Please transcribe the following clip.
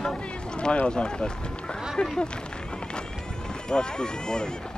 Šta ja znam šta ste? Ja sam to zaboravio.